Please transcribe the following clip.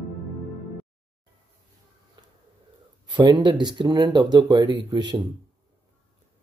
Find the discriminant of the quadratic equation.